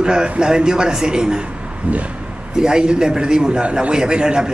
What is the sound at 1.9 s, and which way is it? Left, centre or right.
Speech, right.